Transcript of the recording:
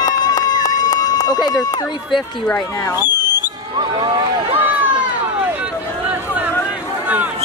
Okay, they're 350 right now.